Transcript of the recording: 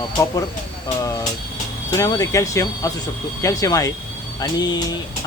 Copper, चुन्यामध्ये calcium असू शकतो, calcium आहे आणि.